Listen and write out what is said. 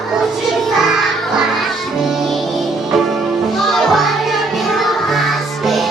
Запашні.